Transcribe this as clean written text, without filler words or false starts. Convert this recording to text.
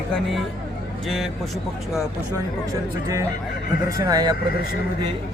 ठिकाणी जे पशु आणि पक्ष्यांचं जे प्रदर्शन आहे, या प्रदर्शनामध्ये.